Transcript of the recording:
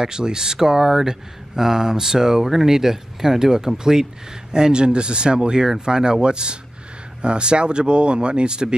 Actually scarred, so we're going to need to kind of do a complete engine disassemble here and find out what's salvageable and what needs to be.